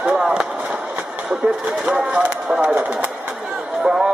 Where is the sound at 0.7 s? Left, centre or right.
Centre.